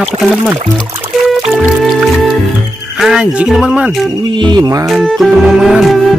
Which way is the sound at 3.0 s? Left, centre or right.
Centre.